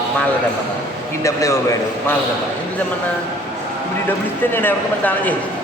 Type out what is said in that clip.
మాల తెమ్మన్నా, ఈ డబ్బులు ఇవ్వబోయాడు, మాల తెమ్మన్నా. ఎందుకు తెమ్మన్నా? ఇప్పుడు ఈ డబ్బులు ఇస్తే నేను ఎవరికైనా దానం చేసి.